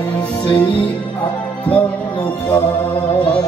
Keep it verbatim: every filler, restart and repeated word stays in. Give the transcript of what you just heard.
生あったのか。